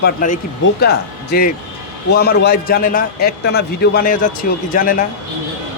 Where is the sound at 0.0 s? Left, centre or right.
Centre.